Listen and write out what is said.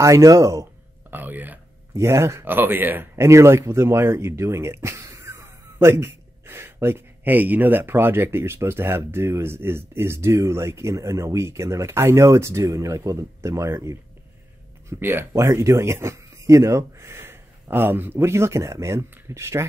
I know. Oh, yeah. Yeah? Oh, yeah. And you're like, well, then why aren't you doing it? Like, hey, you know that project that you're supposed to have due is due like in a week. And they're like, I know it's due. And you're like, well, then why aren't you? Yeah. Why aren't you doing it? You know? What are you looking at, man? You're distracting.